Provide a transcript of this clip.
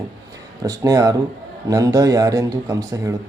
ಪ್ರಶ್ನೆ 6, ನಂದ ಯಾರೆಂದು ಕಂಸ ಹೇಳುತ್ತಾನೆ?